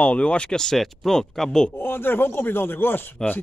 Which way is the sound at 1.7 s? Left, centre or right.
Left.